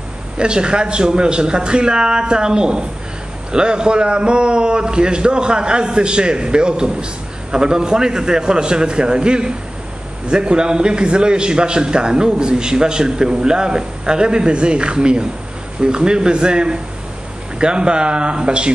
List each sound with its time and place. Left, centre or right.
0.4 s a man's voice: right